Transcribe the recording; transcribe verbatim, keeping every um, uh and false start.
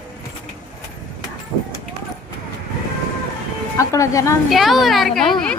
అక్కడ జనాలు నిల్చొని ఉన్నారు కదా.